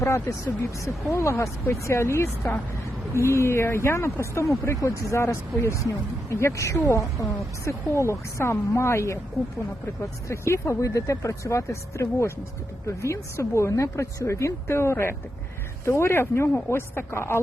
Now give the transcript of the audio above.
Брати собі психолога, спеціаліста. І я на простому прикладі зараз поясню. Якщо психолог сам має купу, наприклад, страхів, а ви йдете працювати з тривожністю, тобто він з собою не працює, він теоретик. Теорія в нього ось така.